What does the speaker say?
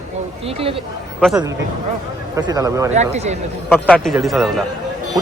हो, ती इकले ते. कसं दिली ती? कशी झाला व्यवहार? 48. फक्त 48,000ला.